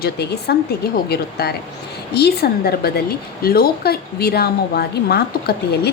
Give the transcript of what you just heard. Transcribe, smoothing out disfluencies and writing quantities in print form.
ಜೊತೆಗೆ ಸಂತೆಗೆ ಹೋಗಿರುತ್ತಾರೆ. ಈ ಸಂದರ್ಭದಲ್ಲಿ ಲೋಕ ವಿರಾಮವಾಗಿ ಮಾತುಕತೆಯಲ್ಲಿ.